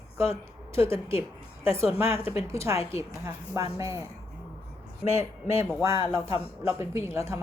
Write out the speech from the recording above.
ก็ช่วยกันเก็บ แต่ส่วนมากจะเป็นผู้ชายเก็บนะคะ บ้านแม่ แม่บอกว่าเราเป็นผู้หญิงเราทำ